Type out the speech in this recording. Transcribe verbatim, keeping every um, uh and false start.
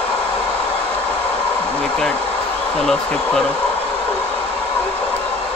Wicket, चलो skip करो।